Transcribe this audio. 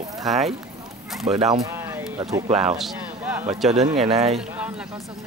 Thái, bờ đông là thuộc Lào. Và cho đến ngày nay.